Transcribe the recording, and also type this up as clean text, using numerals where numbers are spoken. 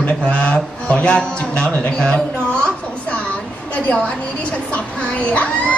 นะครับ ขออนุญาตจิบน้ำหน่อยนะครับ นิดนึงเนาะสงสารแต่เดี๋ยวอันนี้ดิฉันซับให้